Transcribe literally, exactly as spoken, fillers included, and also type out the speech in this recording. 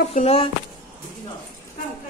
Kula.